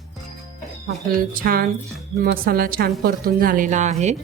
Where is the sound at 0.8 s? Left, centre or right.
Right.